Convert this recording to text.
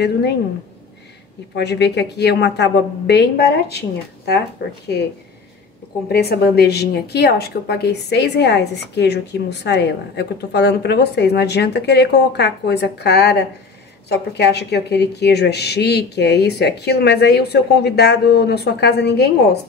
Nenhum. E pode ver que aqui é uma tábua bem baratinha, tá? Porque eu comprei essa bandejinha aqui, ó, acho que eu paguei R$ 6 esse queijo aqui, mussarela. É o que eu tô falando pra vocês, não adianta querer colocar coisa cara só porque acha que aquele queijo é chique, é isso, é aquilo, mas aí o seu convidado na sua casa ninguém gosta.